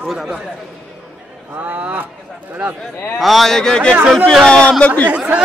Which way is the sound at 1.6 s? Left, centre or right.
Right.